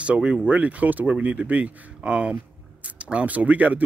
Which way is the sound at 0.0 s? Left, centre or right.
Centre.